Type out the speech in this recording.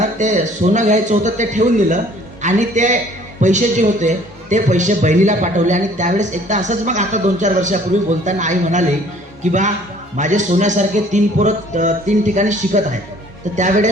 ते सोनं घ्यायचं होतं ते ठेवून दिलं आणि ते पैसे जे होते ते पैसे बहिणीला पाठवले. आणि त्यावेळेस एकदा असंच मग आता 2-4 वर्षापूर्वी बोलताना आई म्हणाली की बा, माझे सोन्यासारखे तीन पोरं तीन ठिकाणी शिकत आहेत, तर त्यावेळेस.